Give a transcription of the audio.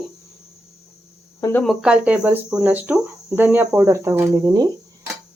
ಒಂದು 3/4 ಟೇಬಲ್ ಸ್ಪೂನಷ್ಟು ಧನಿಯಾ ಪೌಡರ್ ತಗೊಂಡಿದ್ದೀನಿ.